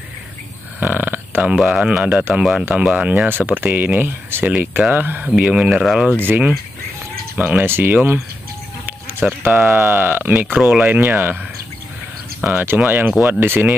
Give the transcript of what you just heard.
Nah, tambahan, ada tambahan-tambahannya seperti ini: silika, biomineral, zinc, magnesium, serta mikro lainnya. Nah, cuma yang kuat di sini